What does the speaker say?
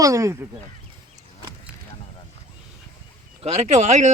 வந்துட்டு இருக்க. கரெக்டாக வாயில.